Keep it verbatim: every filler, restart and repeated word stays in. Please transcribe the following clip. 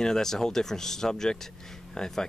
You know, that's a whole different subject. If I